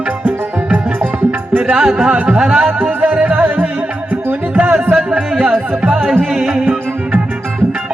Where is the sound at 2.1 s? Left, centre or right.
Right.